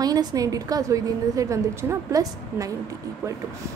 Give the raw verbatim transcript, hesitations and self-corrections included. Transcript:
Minus ninety இருக்கா? So இது இந்த சைடு வந்துச்சுன்னா plus ninety equal to.